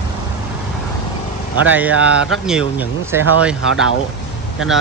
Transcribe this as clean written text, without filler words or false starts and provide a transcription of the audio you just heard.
Ở đây rất nhiều những xe hơi họ đậu, cho nên.